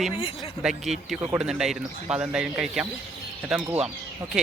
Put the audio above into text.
ബഗേറ്റും ഒക്കെ കൊടുക്കുന്നുണ്ടായിരുന്നു. അപ്പോൾ അതെന്തായാലും കഴിക്കാം, എന്നിട്ട് നമുക്ക് പോവാം. ഓക്കെ.